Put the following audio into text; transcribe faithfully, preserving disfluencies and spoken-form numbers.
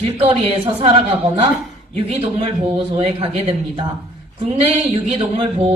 길거리에서 살아가거나 유기동물 보호소에 가게 됩니다. 국내의 유기동물 보호